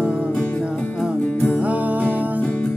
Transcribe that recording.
Na angna.